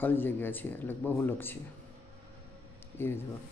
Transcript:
ખાલી જગ્યા છે, એટલે બહુલક છે એ જવાબ.